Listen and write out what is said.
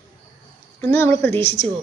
എന്ന് നമ്മൾ പ്രതീക്ഷിച്ചു പോകും.